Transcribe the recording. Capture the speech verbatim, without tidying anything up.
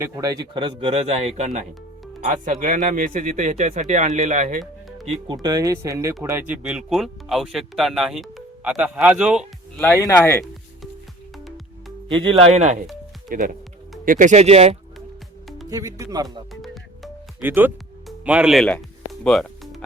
खोडायची खरंच गरज आहे का नाही? आज सगळ्यांना मेसेज इथे ह्याच्यासाठी आणलेला आहे की कुठंही शेंडे खोडायची बिलकुल आवश्यकता नाही. आता हा जो लाईन आहे, ही जी लाईन आहे, हे धरा, हे कशाची आहे? हे विद्युत मारला. विद्युत मारलेला आहे, बरं.